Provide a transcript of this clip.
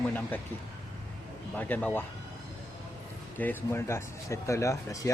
6 kaki. Bahagian bawah. Okey, semua dah settle dah, dah siap.